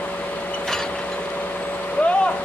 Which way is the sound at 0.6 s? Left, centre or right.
Centre.